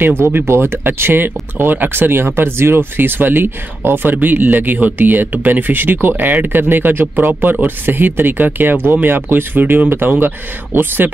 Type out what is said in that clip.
हैं वो भी बहुत अच्छे हैं और अक्सर यहाँ पर ज़ीरो फीस वाली ऑफ़र भी लगी होती है। तो बेनिफिशरी को ऐड करने का जो प्रॉपर और सही तरीका क्या है वो मैं आपको इस वीडियो में बताऊंगा। उससे।